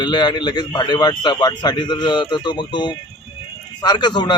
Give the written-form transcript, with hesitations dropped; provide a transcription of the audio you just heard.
आहे आणि लगेच भाडेवाढसाठी जर तर तो मग तो सारखंच होणार.